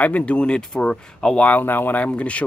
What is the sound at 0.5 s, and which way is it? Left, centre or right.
Speech, centre.